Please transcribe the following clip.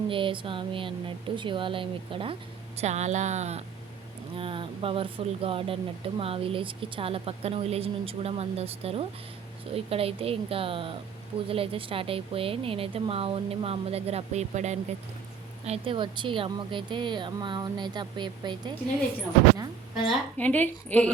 స్వామి అన్నట్టు శివాలయం ఇక్కడ చాలా పవర్ఫుల్ గాడ్ అన్నట్టు. మా విలేజ్కి చాలా పక్కన విలేజ్ నుంచి కూడా మంది వస్తారు. సో ఇక్కడైతే ఇంకా పూజలు అయితే స్టార్ట్ అయిపోయాయి. నేనైతే మా ఓన్ని మా అమ్మ దగ్గర అప్పచెప్పడానికి అయితే వచ్చి అమ్మకైతే మా ఓన్ని అయితే అప్పచెప్పి అయితే కదా. ఏంటి?